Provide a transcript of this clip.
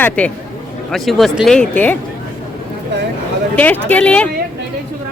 ते अशी बसले इथे. टेस्ट केली.